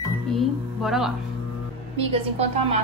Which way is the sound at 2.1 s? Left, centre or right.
Centre.